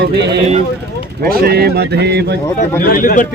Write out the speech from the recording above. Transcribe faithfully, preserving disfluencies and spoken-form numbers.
ವಿಷೇಮದೇವ.